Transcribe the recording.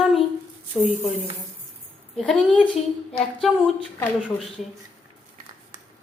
আমি তৈরি করে নেব। এখানে নিয়েছি 1 চামচ কালো সর্ষে।